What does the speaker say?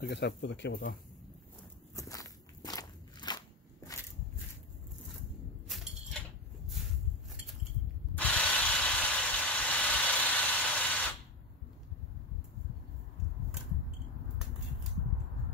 I guess I'll put the cables on.